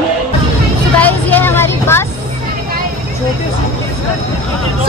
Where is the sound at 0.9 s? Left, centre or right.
Centre.